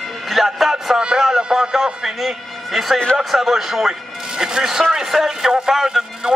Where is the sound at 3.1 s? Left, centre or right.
Centre.